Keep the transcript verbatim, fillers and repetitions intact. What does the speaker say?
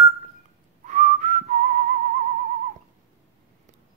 (no speech)